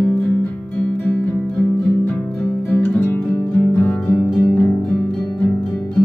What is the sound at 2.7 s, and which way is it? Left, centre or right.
Music, centre.